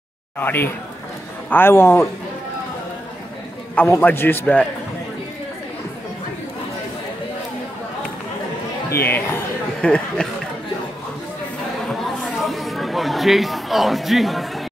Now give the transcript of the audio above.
Naughty. I want my juice back. Yeah. Oh, jeez. Oh, jeez.